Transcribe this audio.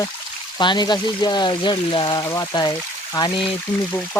पाणी कशी झडला वाहत आहे आणि तुम्ही.